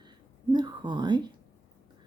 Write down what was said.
Нехай.